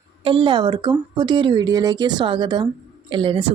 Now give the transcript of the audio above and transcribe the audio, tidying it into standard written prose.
എല്ലാവർക്കും പുതിയൊരു വീഡിയോയിലേക്ക് സ്വാഗതം. എല്ലാവരും.